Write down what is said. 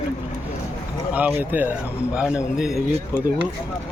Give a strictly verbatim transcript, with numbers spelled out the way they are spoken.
ఆవు అయితే బాగానే ఉంది. ఇవి పొదువు.